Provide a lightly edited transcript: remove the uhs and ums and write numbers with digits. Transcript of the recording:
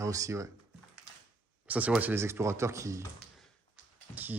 Là aussi, ouais. Ça, c'est ouais, c'est les explorateurs qui